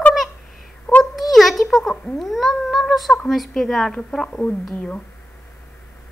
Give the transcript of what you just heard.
come... Oddio, è tipo... Non lo so come spiegarlo, però oddio.